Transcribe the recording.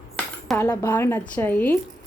చాలా బాగా నచ్చాయి.